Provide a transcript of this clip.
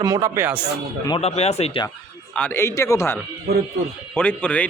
মোটা পেঁয়াজ, মোটা পেঁয়াজ এইটা। আর এইটা কোথার? ফরিদপুর। ফরিদপুরের।